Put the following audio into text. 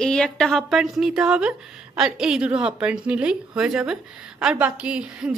এই একটা half pant নিতে হবে, আর এই দুটো হাফ প্যান্ট নিলেই হয়ে যাবে। আর বাকি।